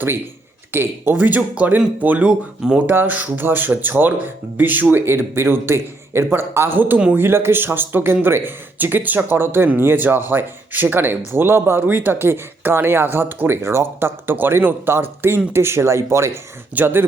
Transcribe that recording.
স্ত্রীকে অভিযোগ করেন পলু মোটা, সুভাষ ঝড়, বিশু এর বিরুদ্ধে। এরপর আহত মহিলাকে স্বাস্থ্যকেন্দ্রে চিকিৎসা করাতে নিয়ে যাওয়া হয়। সেখানে ভোলা বারুই তাকে কানে আঘাত করে রক্তাক্ত করেন ও তার তিনটে সেলাই পড়ে। যাদের।